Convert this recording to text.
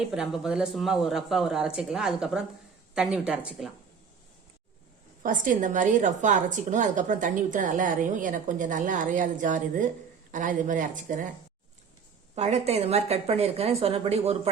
இப்போ நம்ம முதல்ல சும்மா ஒரு ரஃப்பாக ஒரு அரைச்சிக்கலாம். அதுக்கப்புறம் தண்ணி விட்டு அரைச்சிக்கலாம். ஃபஸ்ட்டு இந்த மாதிரி ரஃப்பாக அரைச்சிக்கணும். அதுக்கப்புறம் தண்ணி விட்டா நல்லா அரையும். எனக்கு கொஞ்சம் நல்லா அரையாத ஜார் இது, அதனால் இது மாதிரி அரைச்சிக்கிறேன். பழத்தை இந்த மாதிரி கட் பண்ணியிருக்கேன். சொன்னபடி ஒரு